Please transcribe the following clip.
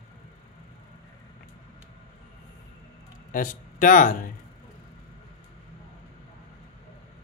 Star.